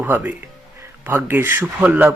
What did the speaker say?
প্রভাবে ভাগ্যের সুফল লাভ।